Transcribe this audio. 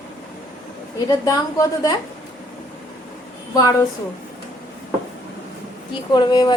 এটার দাম কত দেখ, 1200। কি করবে এবার?